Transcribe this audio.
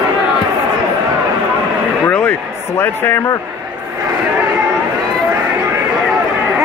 Really? Sledgehammer?